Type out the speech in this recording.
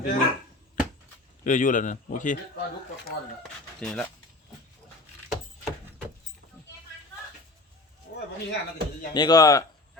เอออยู่แล้วนะโอเค ปลาดุกปลาคอนน่ะ ทีนี้ละ โอ้ยบ่มีงานแล้วก็สิยัง นี่ก็